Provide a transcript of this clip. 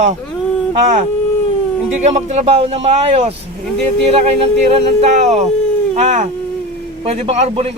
Ha? Hindi ka magtrabaho na maayos. Hindi tira kayo ng tira ng tao. Ha? Pwede bang arbolin?